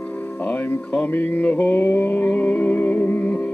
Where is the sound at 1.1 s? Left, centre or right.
Left.